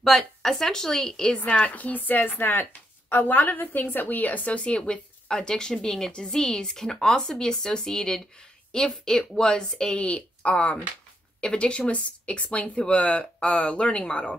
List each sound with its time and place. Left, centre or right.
0.4 s speech: centre
1.4 s a woman's voice: left